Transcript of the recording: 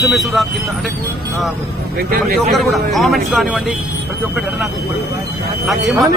SMS రా కింద అంటే ప్రతి ఒక్కరు కూడా కామెంట్స్ కానివ్వండి, ప్రతి ఒక్కటి అంటే నాకేం.